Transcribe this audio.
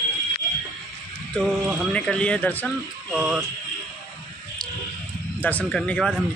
तो हमने कर लिए दर्शन, और दर्शन करने के बाद हम।